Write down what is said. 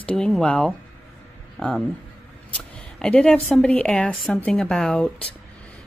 Doing well. I did have somebody ask something about